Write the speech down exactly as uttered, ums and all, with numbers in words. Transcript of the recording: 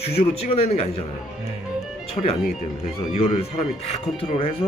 주주로 찍어내는 게 아니잖아요. 네. 철이 아니기 때문에. 그래서 이거를 사람이 다 컨트롤해서.